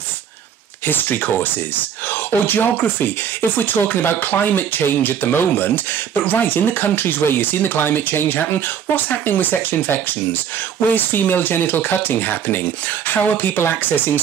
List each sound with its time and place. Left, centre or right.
0.8 s speech: left